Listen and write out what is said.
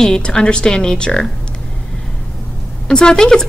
To understand nature. And so I think it's